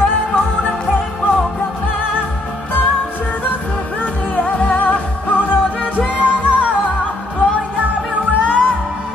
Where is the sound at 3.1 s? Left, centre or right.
Left.